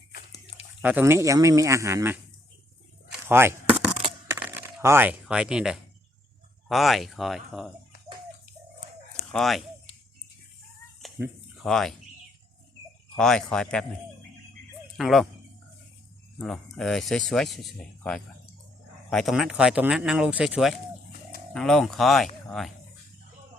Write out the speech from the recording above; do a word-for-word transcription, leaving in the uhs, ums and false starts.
เราตรงนี้ยังไม่มีอาหารมา คอย คอย คอยนี่เลย คอย คอย คอย คอย หึคอย คอย คอยแป๊บหนึง นั่งลง นั่งลง เออสวยสวยสวยสวยๆคอยก่อน คอยตรงนั้น คอยตรงนั้น นั่งลงสวยๆ นั่งลง คอย คอย